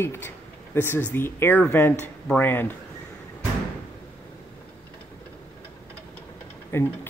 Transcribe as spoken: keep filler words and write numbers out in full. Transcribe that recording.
This is the AirVent brand. And